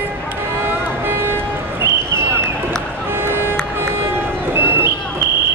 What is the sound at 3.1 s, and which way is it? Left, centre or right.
Music, right.